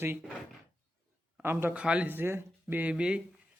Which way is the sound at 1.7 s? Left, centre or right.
Right.